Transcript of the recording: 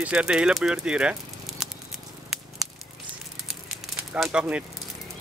De hele buurt hier, hè? Kan toch niet?